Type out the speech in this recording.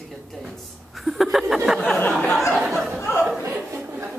To get dates.